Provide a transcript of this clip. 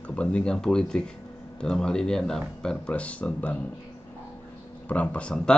Kepentingan politik. Dalam hal ini ada Perpres tentang perampasan tanah.